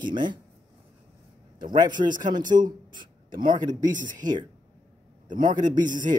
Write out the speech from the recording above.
It, man. The rapture is coming too. The mark of the beast is here. The mark of the beast is here.